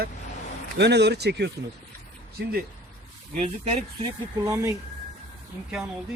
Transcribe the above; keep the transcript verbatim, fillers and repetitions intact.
Öne doğru çekiyorsunuz. Şimdi gözlükleri sürekli kullanma imkanı olduğu